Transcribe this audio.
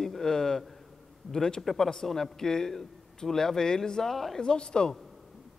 Durante a preparação, né? Porque tu leva eles à exaustão.